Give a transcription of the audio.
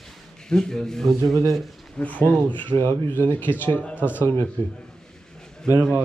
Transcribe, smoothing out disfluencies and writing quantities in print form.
Önce böyle fon oluşturuyor abi. Üzerine keçe tasarım yapıyor. Merhaba.